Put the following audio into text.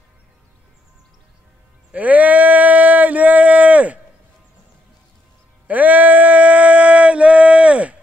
إيه ليه؟ إيه ليه؟